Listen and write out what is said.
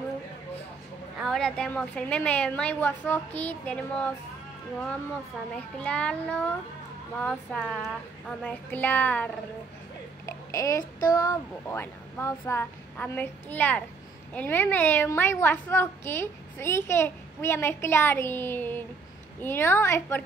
Ahora tenemos el meme de Mike Wazowski. Vamos a mezclarlo. Vamos a mezclar esto. Bueno, vamos a mezclar el meme de Mike Wazowski. Si dije voy a mezclar y no, es porque